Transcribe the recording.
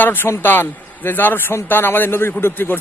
সন্তান, যে জারদ সন্তান আমাদের নবীর কটূক্তি করছে।